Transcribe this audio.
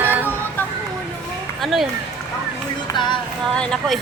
Ano, tanghulo. Ano yun? Tanghulo ta. Ay, nako.